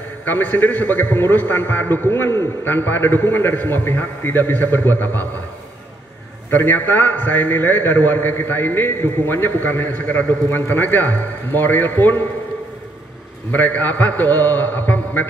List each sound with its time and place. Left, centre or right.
0.2 s a man's voice: left
6.5 s a man's voice: left
13.5 s a man's voice: left